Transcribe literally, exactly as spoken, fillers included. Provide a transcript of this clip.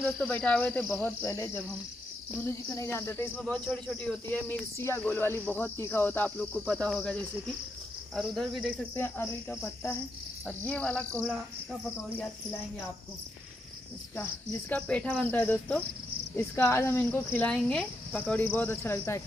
दोस्तों बैठा हुए थे बहुत पहले, जब हम दोनों जी को नहीं जानते थे। इसमें बहुत छोटी छोटी होती है मिर्चिया गोल वाली, बहुत तीखा होता है, आप लोग को पता होगा जैसे कि। और उधर भी देख सकते हैं अरबी का पत्ता है। और ये वाला कोहड़ा का पकौड़ी आज खिलाएंगे आपको, इसका जिसका पेठा बनता है दोस्तों, इसका आज हम इनको खिलाएंगे पकौड़ी, बहुत अच्छा लगता है।